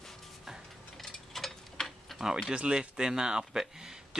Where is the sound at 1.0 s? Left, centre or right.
Centre.